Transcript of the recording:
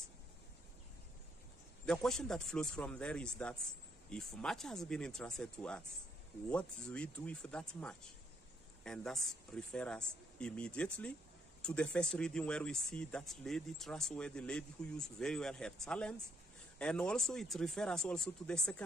The question that flows from there is that if much has been entrusted to us, what do we do with that much? And that's refer us immediately to the first reading where we see that lady, trustworthy lady who used very well her talents. And also it refers us also to the second